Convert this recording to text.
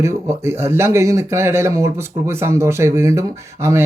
എല്ലാം കഴിഞ്ഞ് നിൽക്കുന്ന ഇടയിൽ മോൾ സ്കൂളിൽ പോയി സന്തോഷമായി. വീണ്ടും ആ.